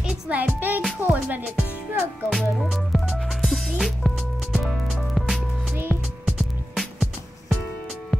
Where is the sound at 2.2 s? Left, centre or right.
Centre.